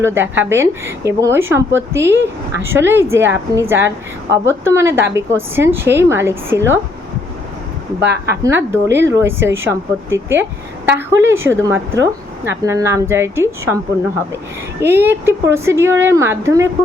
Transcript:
দেখাবেন এবং ওই সম্পত্তি আসলেই যে আপনি যার অবর্তমানে দাবি করছেন সেই মালিক ছিল বা আপনার দলিল রয়েছে ওই সম্পত্তিতে, তাহলেই শুধুমাত্র আপনার নামজারিটি সম্পূর্ণ হবে। এই একটি প্রসিডিওরের মাধ্যমে খুব